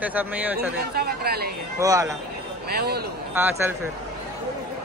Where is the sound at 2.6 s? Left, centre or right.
Right.